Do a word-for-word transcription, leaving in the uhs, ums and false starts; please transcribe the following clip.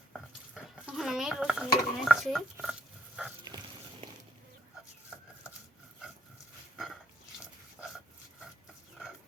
এখন আমি রসুন বেটে নিচ্ছি।